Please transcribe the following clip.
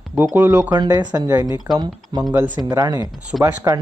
Gokul Lokhande, Sanjay Nikam, Mangal Singh Rane, Subhash Kande.